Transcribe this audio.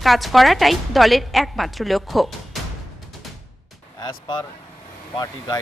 কাজ করাটাই দলের একমাত্র লক্ষ্য। As per party.